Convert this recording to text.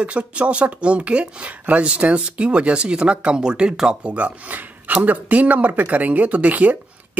164 ओम के रेजिस्टेंस की वजह से जितना कम वोल्टेज ड्रॉप होगा। हम जब 3 नंबर पे करेंगे तो देखिए।